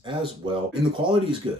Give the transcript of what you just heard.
as well. And the quality is good.